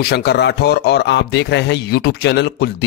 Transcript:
शंकर राठौर और आप देख रहे हैं यूट्यूब चैनल कुलदीप।